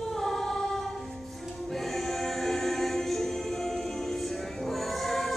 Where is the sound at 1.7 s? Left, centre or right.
Centre.